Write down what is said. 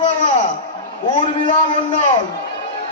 বাবা উর্মিলা মন্ডল।